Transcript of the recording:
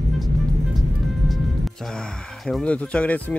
자, 여러분들 도착을 했습니다.